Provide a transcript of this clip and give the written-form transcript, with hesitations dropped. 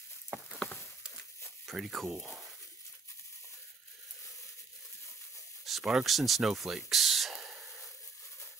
Pretty cool. Sparks and snowflakes.